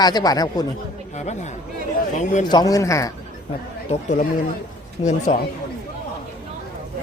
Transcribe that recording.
จักบาทครับคุณนี่ 5,500 20,000 25,000ตกตัวละ12,000